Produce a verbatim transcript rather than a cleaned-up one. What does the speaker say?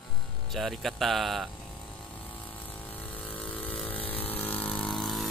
Cari katak.